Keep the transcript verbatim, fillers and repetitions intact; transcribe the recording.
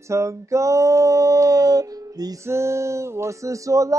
成歌。你是我是说。